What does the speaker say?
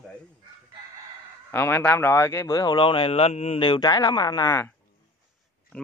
Không an tâm rồi, cái bưởi hồ lô này lên đều trái lắm anh à.